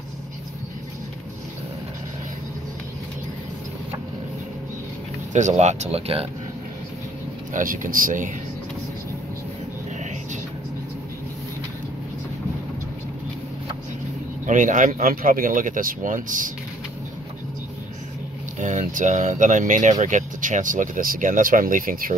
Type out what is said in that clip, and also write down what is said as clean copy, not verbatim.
There's a lot to look at, as you can see. All right. I mean, I'm probably going to look at this once, and then I may never get the chance to look at this again. That's why I'm leafing through.